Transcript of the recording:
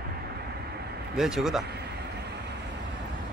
네, 저거다.